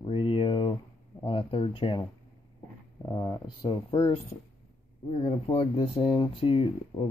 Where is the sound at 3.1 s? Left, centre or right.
Centre.